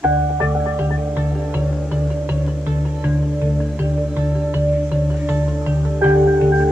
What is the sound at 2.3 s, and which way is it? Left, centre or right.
Music, right.